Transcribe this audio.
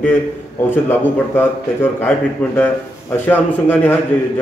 औषध लागू पडतात, त्याच्यावर काय ट्रीटमेंट आहे, अशा अनुषंगाने हा.